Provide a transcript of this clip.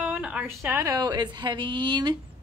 Our shadow is heading.